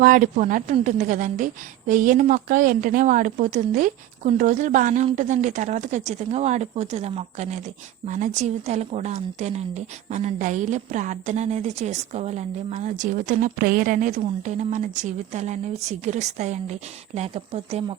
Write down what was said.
వాడిపోయినట్టు ఉంటుంది కదండి. వెయ్యని మొక్క వెంటనే వాడిపోతుంది. కొన్ని రోజులు బాగానే ఉంటుందండి, తర్వాత ఖచ్చితంగా వాడిపోతుంది ఆ మొక్క అనేది. మన జీవితాలు కూడా అంతేనండి. మనం డైలీ ప్రార్థన అనేది చేసుకోవాలండి. మన జీవితంలో ప్రేయర్ అనేది ఉంటేనే మన జీవితాలు అనేవి చిగురిస్తాయండి. లేకపోతే మొక్క.